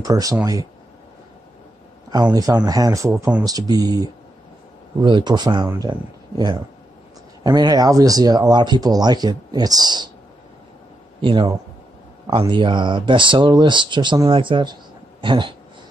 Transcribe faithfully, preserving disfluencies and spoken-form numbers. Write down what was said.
Personally, I only found a handful of poems to be really profound, and, you know, I mean, hey, obviously a, a lot of people like it. It's, you know, on the uh, bestseller list or something like that. And